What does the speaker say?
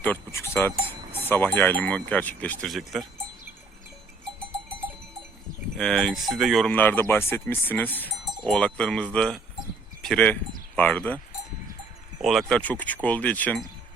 4,5 saat sabah yaylımı gerçekleştirecekler. Siz de yorumlarda bahsetmişsiniz. Oğlaklarımızda pire vardı. Oğlaklar çok küçük olduğu için